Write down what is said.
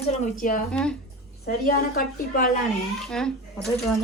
சொல்லுங்க விச்சியா, சரியான கட்டி பால் தானே. அப்போ இப்போ வந்து.